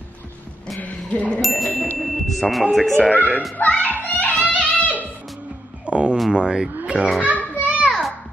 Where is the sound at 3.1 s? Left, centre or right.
Left.